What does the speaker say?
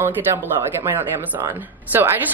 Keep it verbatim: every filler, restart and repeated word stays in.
I'll link it down below. I get mine on Amazon. So I just